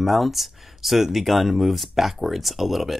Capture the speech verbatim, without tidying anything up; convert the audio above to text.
Mounts so that the gun moves backwards a little bit.